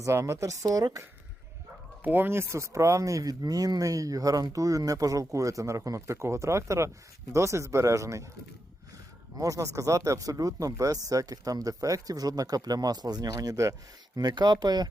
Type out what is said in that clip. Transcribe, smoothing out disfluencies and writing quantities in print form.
За 1,40 м. Повністю справний, відмінний, гарантую, не пожалкуєте на рахунок такого трактора. Досить збережений. Можна сказати, абсолютно без всяких там дефектів, жодна капля масла з нього ніде не капає.